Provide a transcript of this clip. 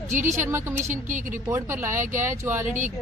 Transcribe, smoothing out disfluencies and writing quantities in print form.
GD Sharma commission की एक report पर लाया गया है, जो ऑलरेडी एक।